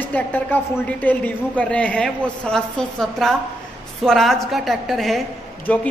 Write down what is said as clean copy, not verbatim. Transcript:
इस ट्रैक्टर का full detail review कर रहे हैं वो 717 स्वराज का ट्रैक्टर है, जो कि।